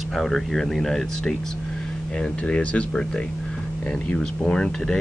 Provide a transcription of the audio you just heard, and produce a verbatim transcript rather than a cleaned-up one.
Powder here in the United States. And today is his birthday. And he was born today.